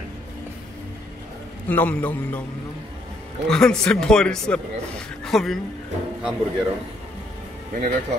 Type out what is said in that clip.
Nom, nom, nom, nom. On se bori sa ovim hamburgerom. Meni je rekla.